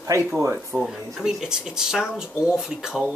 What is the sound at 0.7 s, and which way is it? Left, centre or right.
Speech, centre.